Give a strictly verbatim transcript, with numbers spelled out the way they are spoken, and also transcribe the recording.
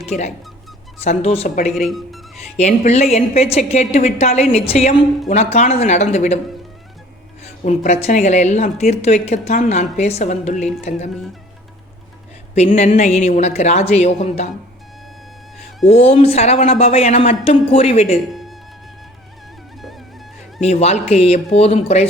இருக்கிறாய். சந்தோஷப்படுகிறேன். என் பிள்ளை என் பேச்சை கேட்டுவிட்டாலே நிச்சயம் உனக்கானது நடந்துவிடும். உன் பிரச்சனைகளை எல்லாம் தீர்த்து வைக்கத்தான் நான் பேச வந்துள்ளேன் தங்கமே. பின்னென்ன, இனி உனக்கு ராஜயோகம்தான். ஓம் சரவணபவ என மட்டும் கூறிவிடு. நீ வாழ்க்கையை எப்போதும் குறை.